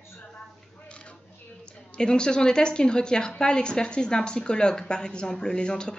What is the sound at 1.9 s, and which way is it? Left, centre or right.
Speech, left.